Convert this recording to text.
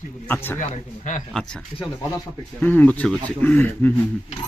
আচ্ছা। হ্যাঁ। আচ্ছা। বাজার সাপেক্ষে। বুঝছি বুঝছি। হুম হুম হুম।